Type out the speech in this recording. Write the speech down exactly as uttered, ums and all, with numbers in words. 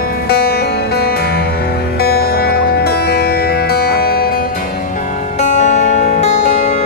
(no speech)